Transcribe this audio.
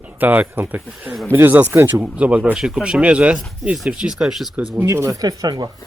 Tak, Antek. Będziesz zaraz kręcił. Zobacz, bo ja się tylko przymierzę. Nic nie wciskaj, wszystko jest włączone. Nie wciskaj sprzęgła.